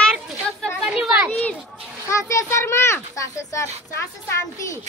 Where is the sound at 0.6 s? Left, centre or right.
Centre.